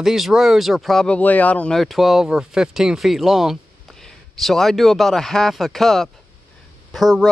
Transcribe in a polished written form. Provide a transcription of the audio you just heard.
These rows are probably, I don't know, 12 or 15 feet long. So I do about a half a cup per row.